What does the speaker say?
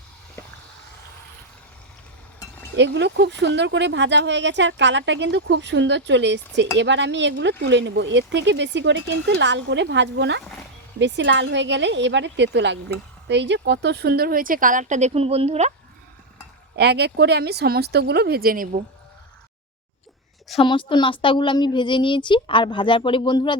এগুলো খুব সুন্দর করে ভাজা হয়ে গেছে আর কালারটা কিন্তু খুব সুন্দর চলে এসছে। এবার আমি এগুলো তুলে নেব। এর থেকে বেশি করে কিন্তু লাল করে ভাজবো না, বেশি লাল হয়ে গেলে এবারে তেতো লাগবে। তো এই যে কত সুন্দর হয়েছে কালারটা দেখুন বন্ধুরা। এক এক করে আমি সমস্তগুলো ভেজে নেব। সমস্ত নাস্তাগুলো আমি ভেজে নিয়েছি। আর ভাজার পরে বন্ধুরা।